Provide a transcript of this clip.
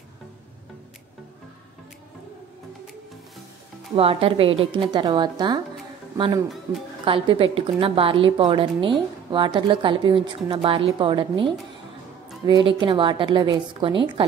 Water వేడెక్కిన తర్వాత మనం కలిపి పెట్టుకున్న బార్లీ పౌడర్ని, వాటర్లో కలిపి ఉంచుకున్న బార్లీ పౌడర్ని వేడెక్కిన వాటర్లో వేసుకొని.